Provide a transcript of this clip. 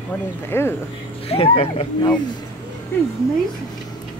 What is it? Ooh. Nope. It's nice.